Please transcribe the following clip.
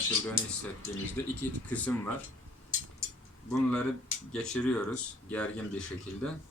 Açıldığını hissettiğimizde iki kısım var. Bunları geçiriyoruz gergin bir şekilde.